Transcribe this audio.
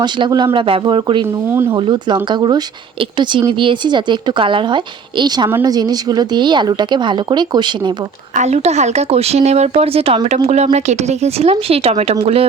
মশলাগুলো আমরা ব্যবহার করি নুন, হলুদ, লঙ্কা গুঁড়ো, একটু চিনি দিয়েছি যাতে একটু কালার হয়। এই সামান্য জিনিসগুলো দিয়েই আলুটাকে ভালো করে কষে নেব। আলুটা হালকা কষিয়ে নেবার পর যে টমেটোগুলো আমরা কেটে রেখেছিলাম সেই টমেটোগুলো।